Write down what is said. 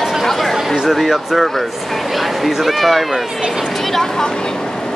These are the observers. These are the timers.